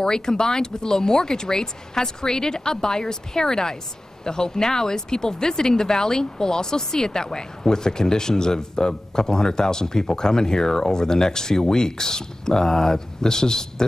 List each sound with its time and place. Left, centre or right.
0.0 s speech: left